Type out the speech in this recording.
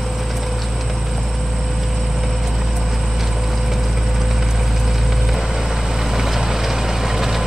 (no speech)